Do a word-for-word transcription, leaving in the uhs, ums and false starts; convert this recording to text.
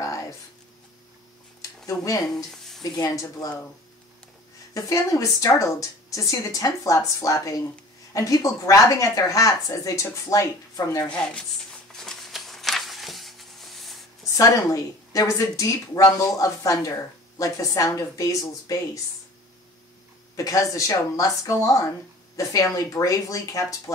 Arrive. The wind began to blow. The family was startled to see the tent flaps flapping and people grabbing at their hats as they took flight from their heads. Suddenly, there was a deep rumble of thunder, like the sound of Basil's bass. Because the show must go on, the family bravely kept playing.